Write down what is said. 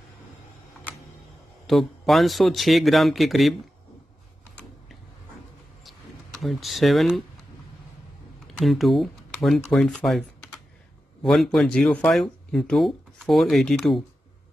तो 506 ग्राम के करीब, 0.7 into 1.5, 1.05 into 482।